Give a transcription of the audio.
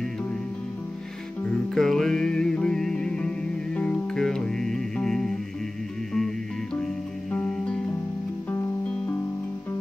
Ukulele, ukulele.